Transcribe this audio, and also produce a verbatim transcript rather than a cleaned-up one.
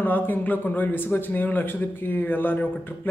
నాకు ఇంట్లో కొన్ని రోజులు విసుగొచ్చి నేను లక్షద్వీప్కి వెళ్ళాలని ఒక ట్రిప్.